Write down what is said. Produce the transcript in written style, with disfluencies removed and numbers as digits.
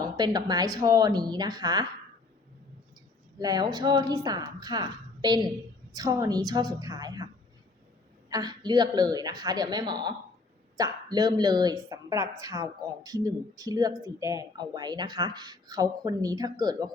เป็นดอกไม้ช่อนี้นะคะ แล้วช่อที่ 3 ค่ะ เป็นช่อนี้ช่อสุดท้ายค่ะ อ่ะเลือกเลยนะคะ เดี๋ยวแม่หมอจะเริ่มเลยสำหรับชาวกองที่ 1 ที่เลือกสีแดงเอาไว้นะคะ เขาคนนี้ถ้าเกิดว่า